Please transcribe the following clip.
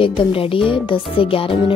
एकदम रेडी है। 10 से 11 मिनट।